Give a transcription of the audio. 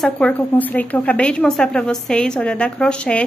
Essa cor que eu mostrei, que eu acabei de mostrar pra vocês, olha, da Crochete.